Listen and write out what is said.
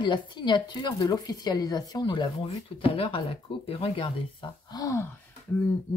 La signature de l'officialisation, nous l'avons vu tout à l'heure à la coupe, et regardez ça. Oh,